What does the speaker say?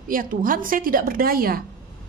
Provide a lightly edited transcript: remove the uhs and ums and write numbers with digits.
Ya Tuhan, saya tidak berdaya.